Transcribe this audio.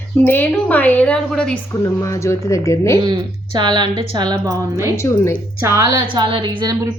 నేను మా ఏరియాలు కూడా తీసుకున్నాం మా జ్యోతి దగ్గరనే. చాలా అంటే చాలా బాగున్నాయి. మంచిగా ఉన్నాయి. చాలా చాలా రీజనబుల్.